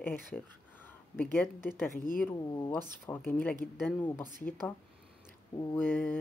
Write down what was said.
الآخر. بجد تغيير ووصفة جميلة جدا وبسيطة.